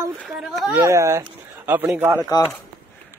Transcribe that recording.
ये है अपनी गाल का।